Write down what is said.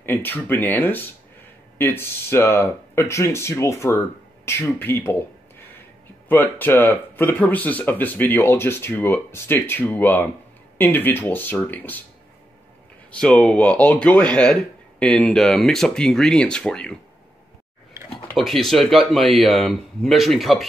and 2 bananas. It's a drink suitable for 2 people. But for the purposes of this video, I'll just stick to individual servings. So I'll go ahead and mix up the ingredients for you. Okay, so I've got my measuring cup.